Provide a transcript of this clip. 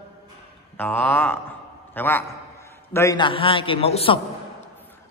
Đó, thấy không ạ? Đây là hai cái mẫu sập.